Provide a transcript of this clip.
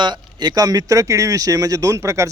एका मित्रकिडीविषयी म्हणजे दोन प्रकारचे.